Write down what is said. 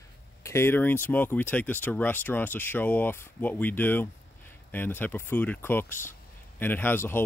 Catering smoker. We take this to restaurants to show off what we do and the type of food it cooks. And it has the whole